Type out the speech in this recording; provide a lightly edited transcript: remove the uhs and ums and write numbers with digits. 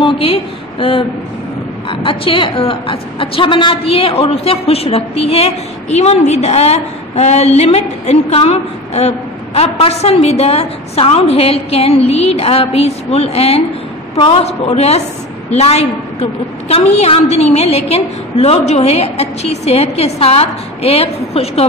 की अच्छा बनाती है और उसे खुश रखती है। Even with a limited income, a person with a sound health can lead a peaceful and prosperous life. कम ही आमदनी में लेकिन लोग जो है अच्छी सेहत के साथ एक खुशगवार।